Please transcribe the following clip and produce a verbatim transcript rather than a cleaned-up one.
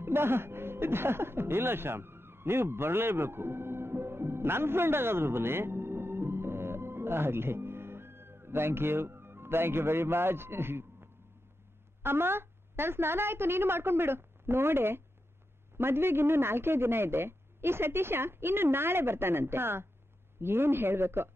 ಇಲ್ಲ ಶ್ಯಾಮ್, ನೀವು ಬರಲೇಬೇಕು. ನನ್ನ ಫ್ರೆಂಡ್ ಆಗಾದ್ರೂ ಬನ್ನಿ. ಆಗ್ಲಿ, thank you, thank you very much. ಅಮ್ಮ, ನನ್ ಸ್ನಾನ ಆಯ್ತು, ನೀನು ಮಾಡ್ಕೊಂಡ್ಬಿಡು. ನೋಡೆ, ಮದ್ವೆಗಿನ್ನು ನಾಲ್ಕೇ ದಿನ ಇದೆ. ಈ ಸತೀಶ ಇನ್ನು ನಾಳೆ ಬರ್ತಾನಂತೆ. ಏನ್ ಹೇಳ್ಬೇಕು?